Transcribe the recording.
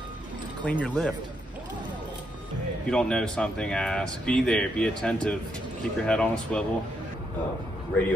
Clean your lift. If you don't know something, ask. Be there, be attentive, keep your head on a swivel. Radio.